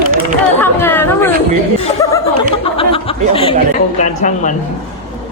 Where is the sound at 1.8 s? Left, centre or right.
Centre.